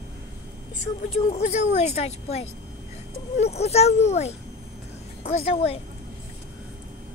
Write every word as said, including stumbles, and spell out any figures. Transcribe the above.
Еще будем грузовой ждать поезд. Ну, грузовой. Грузовой.